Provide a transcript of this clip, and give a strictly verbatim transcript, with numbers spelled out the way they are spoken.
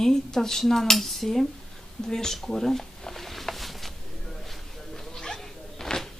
Толщина ноль семь, две шкуры.